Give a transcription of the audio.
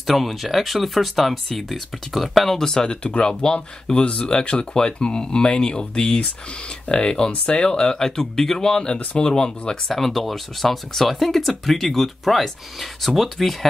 Stromlinja. Actually, first time see this particular panel, decided to grab one. It was actually quite many of these on sale. I took bigger one and the smaller one was like $7 or something. So I think it's a pretty good price. So what we